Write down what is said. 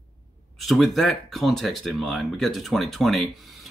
So with that context in mind, we get to 2020.